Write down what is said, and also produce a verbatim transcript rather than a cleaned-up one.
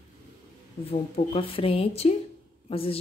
Vou um pouco à frente, mas a